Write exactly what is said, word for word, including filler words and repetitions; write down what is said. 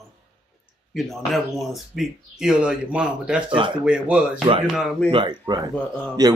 You know, never want to speak ill of your mom, but that's just Right. the way it was. You, Right. you know what I mean? Right, right. But um, Yeah.